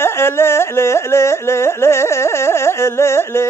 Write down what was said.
Le le le le le le le.